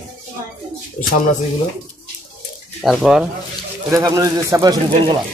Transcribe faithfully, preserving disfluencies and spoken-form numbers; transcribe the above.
সামনে আছে এগুলো। তারপর এটা আপনার যে সেপারেশন গোল গলা।